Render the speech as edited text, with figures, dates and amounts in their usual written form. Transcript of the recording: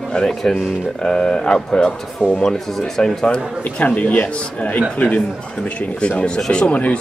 And it can output up to 4 monitors at the same time? It can do, yes, including the machine itself. So for someone who's